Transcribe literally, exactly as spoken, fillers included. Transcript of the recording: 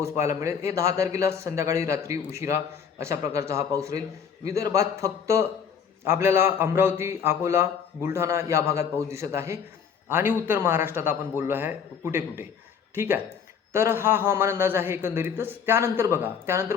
पाहायला मिळेल. हे दहा तारखेला संध्याकाळी रात्री उशिरा अशा प्रकारचा हा पाऊस राहील. विदर्भात फक्त आपल्याला अमरावती, अकोला, बुलढाणा या भागात पाऊस दिसत आहे आणि उत्तर महाराष्ट्रात आपण बोललो आहे कुठे कुठे. ठीक आहे, तर हा हवामान अंदाज आहे एकंदरीतच. त्यानंतर बघा, त्यानंतर.